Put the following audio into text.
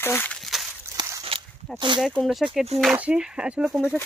তো এখন যাই কুমড়ো শাক কেটে নিয়ে আসি। আসলে কুমড়ো শাক।